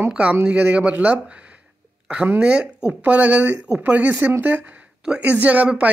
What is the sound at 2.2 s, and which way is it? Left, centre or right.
Speech, right.